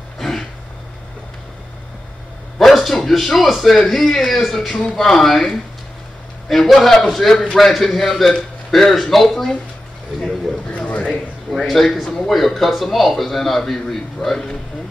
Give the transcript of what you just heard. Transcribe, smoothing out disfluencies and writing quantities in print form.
Verse 2, Yeshua said he is the true vine. And what happens to every branch in him that bears no fruit? Takes him away or cuts him off, as NIV reads, right?